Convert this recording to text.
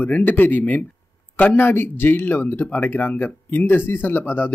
ரெண்டு பேரையுமே கண்ணாடி ஜெயிலில் வந்துட்டு அடைக்கிறாங்க. இந்த சீசனில் அதாவது